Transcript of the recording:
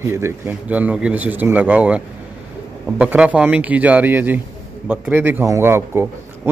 ये देख लें, जानवरों के लिए सिस्टम लगा हुआ है। अब बकरा फार्मिंग की जा रही है जी, बकरे दिखाऊंगा आपको।